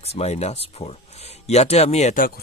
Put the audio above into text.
Minus 4। ইয়াতে আমি এটা।